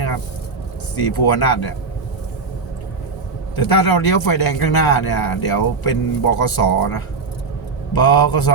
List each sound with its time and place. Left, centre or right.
0.9 s a man's voice: left
3.5 s a man's voice: left
7.9 s a man's voice: left